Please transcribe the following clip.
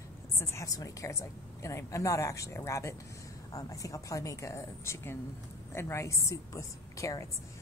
Since I have so many carrots, I'm not actually a rabbit. I think I'll probably make a chicken and rice soup with carrots.